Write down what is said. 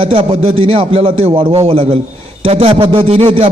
त्या पद्धतीने आपल्याला ते वाढवावं लागेल, त्या त्या पद्धतीने त्या.